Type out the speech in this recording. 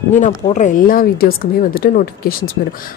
இனி நான் போடுற எல்லா வீடியோஸ்க்குமே வந்துட்டு நோட்டிஃபிகேஷன்ஸ் வரும்.